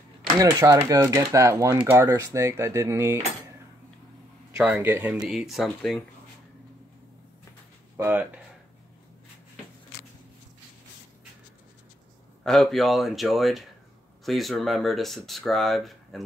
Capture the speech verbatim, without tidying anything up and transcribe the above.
I'm gonna try to go get that one garter snake that didn't eat. Try and get him to eat something. But I hope you all enjoyed. Please remember to subscribe and